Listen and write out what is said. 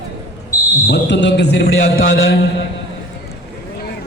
ಮತ್ತೊಂದು ಅಂಕ ಸೇರ್ಪಡೆ ಆಗ್ತಾ ಇದೆ.